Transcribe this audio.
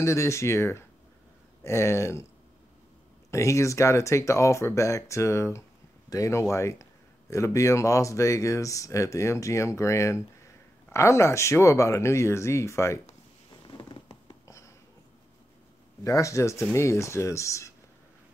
Of this year, and he just got to take the offer back to Dana White. It'll be in Las Vegas at the MGM Grand. I'm not sure about a New Year's Eve fight. That's just, to me, it's just,